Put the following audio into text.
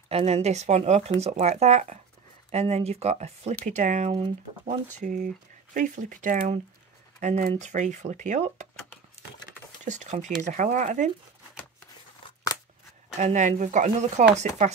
And then this one opens up like that. And then you've got a flippy down, 1, 2, 3 flippy down, and then 3 flippy up. Just to confuse the hell out of him. And then we've got another corset.